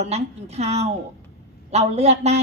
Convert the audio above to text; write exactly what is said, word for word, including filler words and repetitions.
นั่งกินข้าว เราเลือกได้